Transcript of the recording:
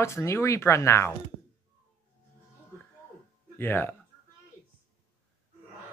It's the new rebrand now. Yeah.